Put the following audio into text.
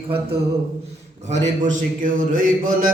ক্ষত। ঘরে বসে কেউ রইব না।